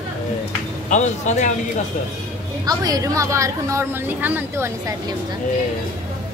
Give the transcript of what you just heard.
अब सधैँ आउने कि कस्तो? अब हेरौँ, अब अर्को नर्मल नै खाऊँ अनि त्यो अनुसारले हुन्छ। ए।